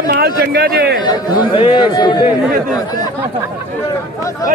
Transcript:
مال چنگا جے۔